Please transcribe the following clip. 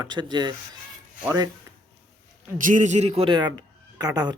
পাচ্ছেন যে অনেক জিরি জিরি করে কাটা হচ্ছে।